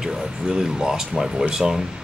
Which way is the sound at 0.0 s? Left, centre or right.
Centre.